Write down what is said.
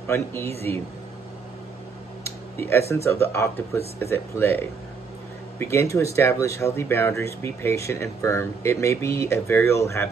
Uneasy. The essence of the octopus is at play. Begin to establish healthy boundaries. Be patient and firm. It may be a very old habit.